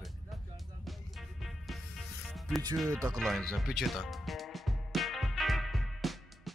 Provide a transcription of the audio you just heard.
पीछे तक लाइन्स हैं, पीछे तक।